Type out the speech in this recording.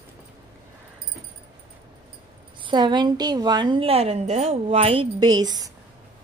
71லேருந்து white base.